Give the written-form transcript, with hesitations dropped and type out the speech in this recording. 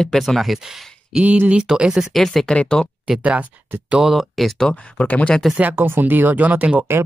Personajes. Y listo, ese es el secreto detrás de todo esto, porque mucha gente se ha confundido. Yo no tengo el